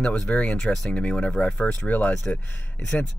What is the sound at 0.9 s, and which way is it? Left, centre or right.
Speech, centre.